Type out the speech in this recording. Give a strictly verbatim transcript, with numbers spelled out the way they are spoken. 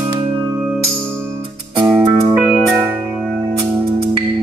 (no speech)